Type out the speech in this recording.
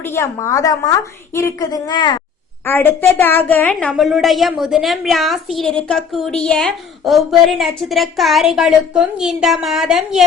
மாதமா இருக்குதுங்க. அடுத்ததாக நம்மளுடைய மிதுனம் ராசியில் இருக்கக்கூடிய ஒவ்வொரு நட்சத்திரக்காரர்களுக்கும் இந்த மாதம்.